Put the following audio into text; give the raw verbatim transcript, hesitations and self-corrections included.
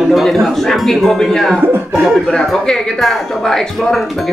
Jadi bang, saking kopinya kopi berat. Oke, kita coba explore.